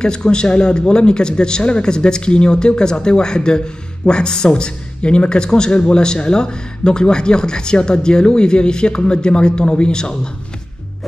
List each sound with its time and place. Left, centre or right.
0.0 s speech: left